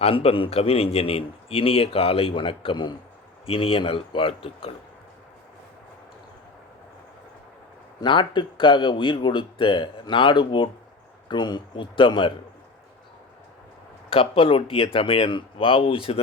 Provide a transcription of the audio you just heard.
அன்பன் கவிநெஞ்சனின் இனிய காலை வணக்கமும் இனிய நல் வாழ்த்துக்களும். நாட்டுக்காக உயிர் கொடுத்த நாடு போற்றும் உத்தமர், கப்பலோட்டிய தமிழன் வ.உ.